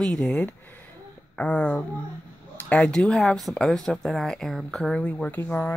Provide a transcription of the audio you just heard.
I do have some other stuff that I am currently working on.